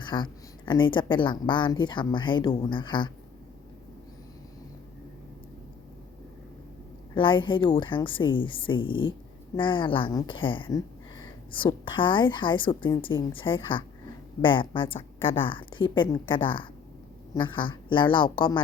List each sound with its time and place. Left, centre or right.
0.0 s speech: centre
7.1 s speech: left